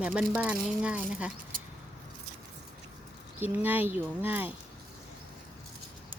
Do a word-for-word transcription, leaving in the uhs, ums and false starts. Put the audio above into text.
แบบบ้านๆง่าย ๆนะคะ กินง่ายอยู่ง่าย